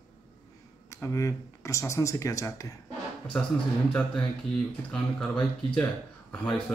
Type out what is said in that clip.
अब प्रशासन से क्या चाहते हैं? प्रशासन से हम चाहते हैं कि उचित कानूनी कार्रवाई की जाए और हमारी।